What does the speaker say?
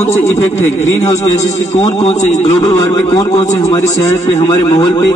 से इफेक्ट है green house gases की, कौन कौन से ग्लोबल वार्मिंग कौन कौन से हमारी सेहत पे, हमारे माहौल पे।